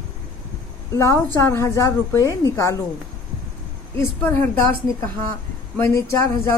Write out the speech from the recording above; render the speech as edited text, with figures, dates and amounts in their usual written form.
लाओ 4000 रुपये निकालो। इस पर हरदास ने कहा, मैंने 4000